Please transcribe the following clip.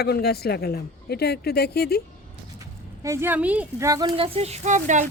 Dragon গাছ লাগালাম, এটা একটু দেখিয়ে দিই। এই যে আমি ড্রাগন গাছের সব ডাল।